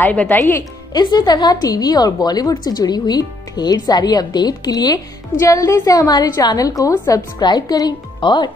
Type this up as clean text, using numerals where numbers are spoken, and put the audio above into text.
बताइए। इसी तरह टीवी और बॉलीवुड से जुड़ी हुई ढेर सारी अपडेट के लिए जल्दी से हमारे चैनल को सब्सक्राइब करें और।